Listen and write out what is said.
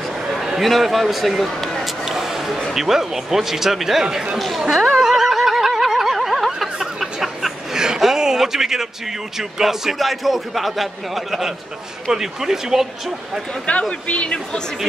You know, if I was single. You were at one point, you turned me down. Oh, what do we get up to, YouTube gossip? Now, could I talk about that? No, I can't. Well, you could if you want to. That would be an impossibility.